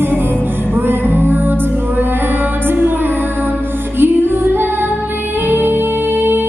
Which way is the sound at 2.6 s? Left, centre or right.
Right.